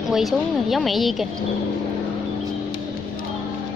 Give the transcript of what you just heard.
Quỳ xuống giống mẹ gì kìa.